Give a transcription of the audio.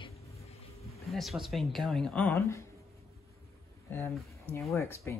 But that's what's been going on. Yeah, work's been